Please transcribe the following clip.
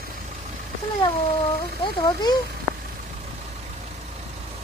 চলে যাবো, তাই তো বাবি?